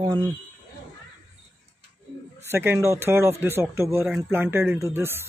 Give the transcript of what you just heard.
On 2nd or 3rd of this October and planted into this